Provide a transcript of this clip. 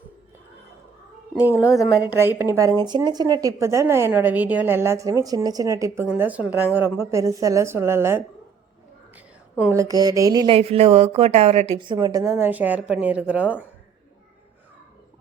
நீங்களும் இது மாதிரி ட்ரை பண்ணி பாருங்கள். சின்ன சின்ன டிப்பு தான். நான் என்னோடய வீடியோவில் எல்லாத்துலேயுமே சின்ன சின்ன டிப்புங்க தான் சொல்கிறாங்க, ரொம்ப பெருசெல்லாம் சொல்லலை. உங்களுக்கு டெய்லி லைஃப்பில் ஒர்க் அவுட் ஆகிற டிப்ஸு மட்டும்தான் நான் ஷேர் பண்ணியிருக்கிறோம்.